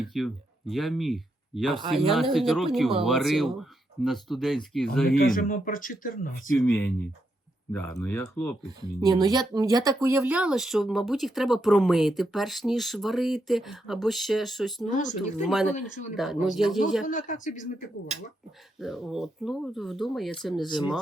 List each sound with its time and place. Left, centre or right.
0.0 s speech: centre
5.1 s speech: left
6.6 s speech: centre
8.8 s speech: centre
14.8 s speech: left
15.4 s speech: centre
15.7 s speech: left
16.1 s speech: centre
17.1 s speech: left
18.8 s speech: centre